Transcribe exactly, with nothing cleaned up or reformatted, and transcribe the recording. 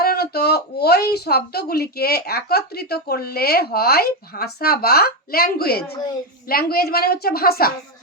সাধারণত ওই শব্দগুলিকে একত্রিত করলে হয় ভাষা বা ল্যাঙ্গুয়েজ। ল্যাঙ্গুয়েজ মানে হচ্ছে ভাষা।